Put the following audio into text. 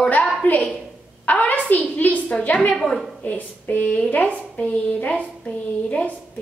Ahora play. Ahora sí, listo, ya me voy. Espera, espera, espera, espera.